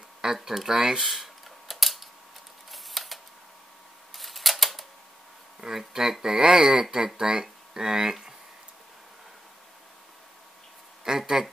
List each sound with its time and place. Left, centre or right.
0.2 s a sound: centre
4.1 s camera: centre
5.6 s speech: centre
11.1 s speech: centre